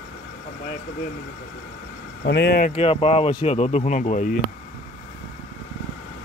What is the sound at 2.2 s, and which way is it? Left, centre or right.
Speech, left.